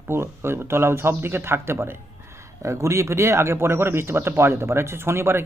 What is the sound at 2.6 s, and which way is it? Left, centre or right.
Speech, right.